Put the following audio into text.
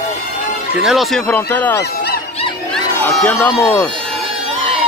Chinelos Sin Fronteras. Aquí andamos.